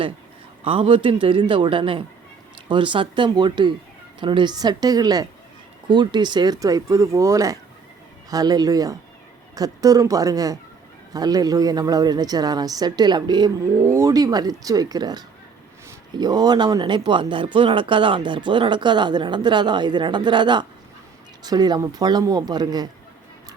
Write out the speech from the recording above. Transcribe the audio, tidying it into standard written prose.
ஆபத்துன்னு தெரிந்த உடனே ஒரு சத்தம் போட்டு தன்னுடைய சட்டைகளை கூட்டி சேர்த்து வைப்பது போல, ஹல்லேலூயா, கர்த்தரும் பாருங்க, ஹல்லேலூயா, நம்மளை அவர் என்ன செய்றாராம், சட்டையில் அப்படியே மூடி மறைச்சு வைக்கிறார். ஐயோ, நம்ம நினைப்போம், அந்த அற்புதம் நடக்காதா, அந்த அற்புதம் நடக்காதா, அது நடந்துராதா, இது நடந்துராதா சொல்லி நம்ம புலம்புவோம் பாருங்க.